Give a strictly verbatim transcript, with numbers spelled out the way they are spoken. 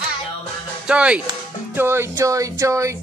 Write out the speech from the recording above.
Choy! Choy, choy, choy.